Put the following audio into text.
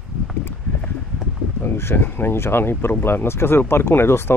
Takže není žádný problém. Dneska se do parku nedostanu.